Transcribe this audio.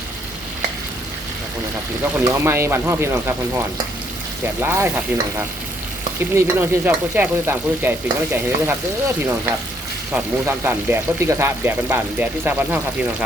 ครับผมนะครับกินกับข้าวเหนียวใหม่บ้านเฮาพี่น้องครับฮ้อนๆ แซ่บหลายครับพี่น้องครับ คลิปนี้พี่น้องชื่นชอบกดแชร์กดติดตามกดถูกใจเป็นกำลังใจให้ด้วยนะครับเด้อพี่น้องครับ ทอดหมูสามชั้นแบบบ่ติดกระทะแบบบ้านๆแบบอีสานบ้านเฮาครับพี่น้องครับ